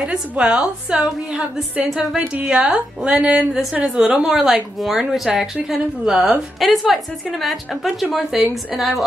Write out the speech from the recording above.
As well, so we have the same type of idea. Linen, this one is a little more like worn, which I actually kind of love. And it's white, so it's gonna match a bunch of more things, and I will